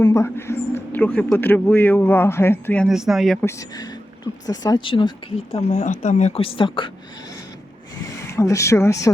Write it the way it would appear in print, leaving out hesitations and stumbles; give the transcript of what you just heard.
Клумба трохи потребує уваги. То я не знаю, якось тут засаджено квітами, а там якось так лишилося.